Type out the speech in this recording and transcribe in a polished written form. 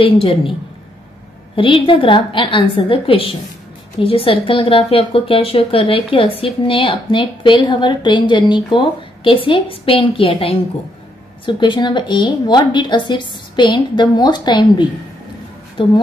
Train journey. Read the graph and answer the question. ये जो circle graph है आपको क्या शो कर रहा है कि आसिफ ने अपने 12 our train journey को कैसे स्पेंड किया टाइम को। So question number A, what did Asif spend the most time doing? तो